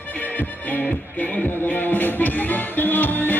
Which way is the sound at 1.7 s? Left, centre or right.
Left.